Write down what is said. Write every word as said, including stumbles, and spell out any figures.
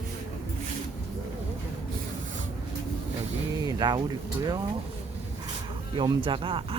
여기 라울 있고요. 염자가.